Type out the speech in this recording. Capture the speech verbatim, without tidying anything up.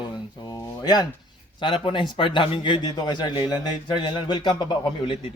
So, ayan. Sana po na-inspired namin kayo dito kay Sir Leyland. Sir Leyland, welcome pa ba kami ulit dito?